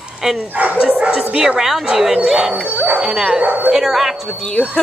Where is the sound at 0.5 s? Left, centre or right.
Right.